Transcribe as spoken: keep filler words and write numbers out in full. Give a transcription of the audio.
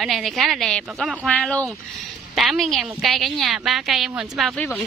Này thì khá là đẹp và có mặt hoa luôn. tám mươi ngàn một cây cả nhà, ba cây em Huỳnh sẽ bao phí vận.